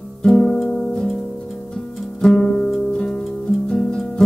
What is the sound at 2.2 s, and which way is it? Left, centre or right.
Music, centre.